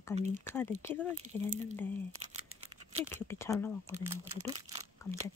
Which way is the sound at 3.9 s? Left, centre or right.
Centre.